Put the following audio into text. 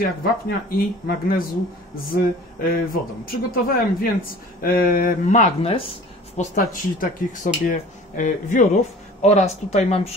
Wapnia i magnezu z wodą. Przygotowałem więc magnez w postaci takich sobie wiórów oraz tutaj mam